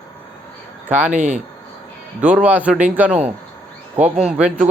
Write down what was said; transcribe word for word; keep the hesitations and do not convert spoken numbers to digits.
కానీ దూర్వాసుడింకను కోపం పెంచుకు.